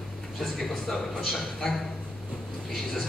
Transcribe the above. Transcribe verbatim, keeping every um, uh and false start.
Wszystkie podstawowe potrzeby, tak? Jeśli